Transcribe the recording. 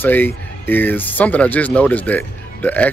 Say is something I just noticed, that the